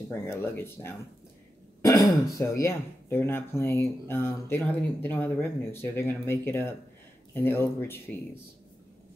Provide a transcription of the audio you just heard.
To bring our luggage down. So yeah, they're not playing. They don't have the revenue, so they're gonna make it up in the overage fees.